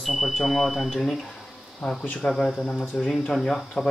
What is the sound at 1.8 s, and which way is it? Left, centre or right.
Speech, centre.